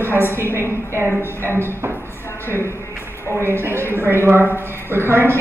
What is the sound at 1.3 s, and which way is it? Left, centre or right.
Speech, right.